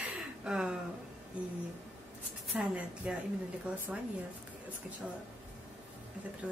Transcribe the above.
И специально именно для голосования я скачала это приложение.